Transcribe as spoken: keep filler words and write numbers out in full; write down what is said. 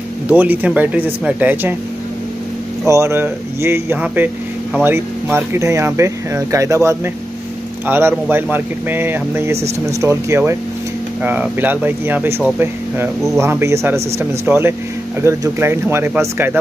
दो lithium batteries इसमें attach हैं। और ये यहाँ पे हमारी मार्केट है, यहाँ पे कायदाबाद में are are mobile market में हमने ये सिस्टम इंस्टॉल किया हुआ है। बिलाल भाई की यहाँ पे शॉप है, वो वहाँ पे ये सारा सिस्टम इंस्टॉल है। अगर जो क्लाइंट हमारे पास कायदा।